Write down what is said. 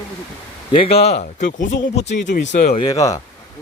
얘가 그 고소공포증이 좀 있어요. 얘가.